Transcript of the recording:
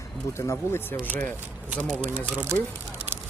Бути на вулиці, я вже замовлення зробив.